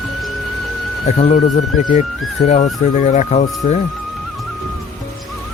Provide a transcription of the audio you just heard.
এখন লোডোজের প্যাকেট ছেঁড়া হচ্ছে, এই জায়গায় রাখা হচ্ছে।